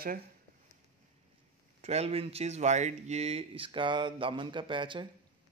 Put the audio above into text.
है 12 inches wide, ये इसका दामन का पैच है।